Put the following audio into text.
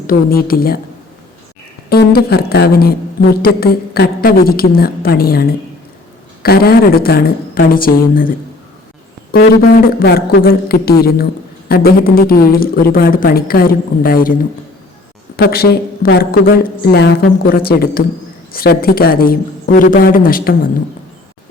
തോന്നിയിട്ടില്ല. എന്റെ ഭർത്താവിന് മുറ്റത്ത് കട്ട വിരിക്കുന്ന പണിയാണ്. കരാറെടുത്താണ് പണി ചെയ്യുന്നത്. ഒരുപാട് വർക്കുകൾ കിട്ടിയിരുന്നു. അദ്ദേഹത്തിന്റെ കീഴിൽ ഒരുപാട് പണിക്കാരും ഉണ്ടായിരുന്നു. പക്ഷേ വർക്കുകൾ ലാഭം കുറച്ചെടുത്തും ശ്രദ്ധിക്കാതെയും ഒരുപാട് നഷ്ടം വന്നു.